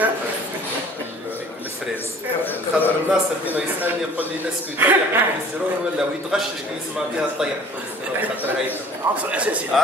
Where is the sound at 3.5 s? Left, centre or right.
Right.